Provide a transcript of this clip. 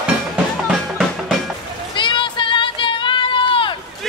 ¡Vivos se los llevaron!